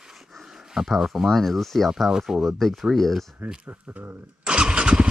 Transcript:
How powerful mine is. Let's see how powerful the big three is.